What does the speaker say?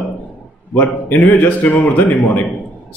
But anyway, just remember the mnemonic.